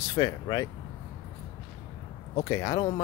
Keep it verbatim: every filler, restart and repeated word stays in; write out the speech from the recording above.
Fair, right? Okay, I don't mind.